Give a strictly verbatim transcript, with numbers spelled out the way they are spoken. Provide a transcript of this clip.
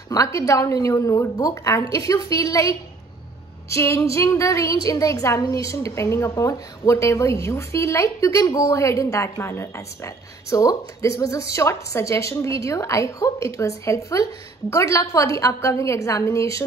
Mark it down in your notebook, and if you feel like changing the range in the examination depending upon whatever you feel like, you can go ahead in that manner as well. So this was a short suggestion video. I hope it was helpful. Good luck for the upcoming examination.